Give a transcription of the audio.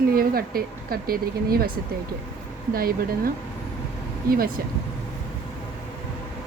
Sleeve cut ചെയ്തിരിക്കുന്ന ഈ വശത്തേക്ക്, ഇതാ ഇവിടുന്ന് ഈ വശം.